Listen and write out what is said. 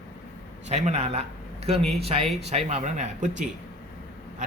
ใช้มานานละ เครื่องนี้ใช้มาตั้งแต่พฤศจิ